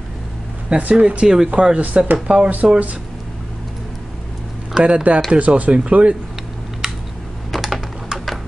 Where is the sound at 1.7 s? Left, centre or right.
Right.